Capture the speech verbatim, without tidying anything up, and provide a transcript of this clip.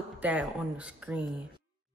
Put that on the screen.